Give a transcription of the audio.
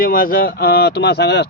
माझं तुम्हाला सांगत.